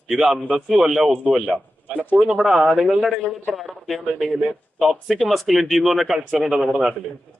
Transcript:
ഇത് അന്തസ്സുമല്ല, ഒന്നുമല്ല. പലപ്പോഴും നമ്മുടെ ആണുങ്ങളുടെ ഇടയിലുള്ള ഒരു പ്രധാന പ്രത്യേകത ഉണ്ടെങ്കിൽ ടോക്സിക് മസ്കുലിനിറ്റി എന്ന് പറഞ്ഞ കൾച്ചർ ഉണ്ട് നമ്മുടെ നാട്ടില്.